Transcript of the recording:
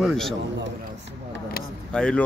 İnşallah. Hayırlı.